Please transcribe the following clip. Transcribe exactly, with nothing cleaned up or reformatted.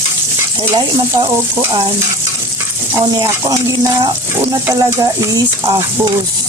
Ay lahi man ta og kuan. O ni ako ang ginauna talaga is ahos.